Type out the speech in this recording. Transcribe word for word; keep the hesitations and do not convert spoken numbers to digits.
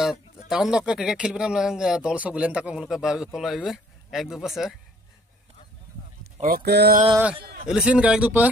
Town nok cricket খেলিব নাম দল সব গুলেন তাক nguluka ba utpal ayu এক দুপ আছে। Oke, elisin kayak dupa.